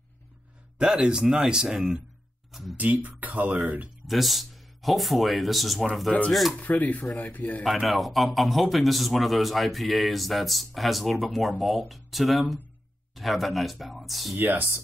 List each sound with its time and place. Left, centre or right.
0.7 s speech: centre
2.5 s a man's voice: centre
2.8 s speech: right
4.1 s a man's voice: centre
6.6 s speech: left
7.8 s a man's voice: centre
14.3 s speech: right